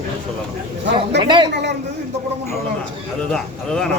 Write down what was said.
சொல்லலாம். அந்த படமும் நல்லா இருந்தது, இந்த படமும் நல்லா இருந்துச்சு. அதுதான்.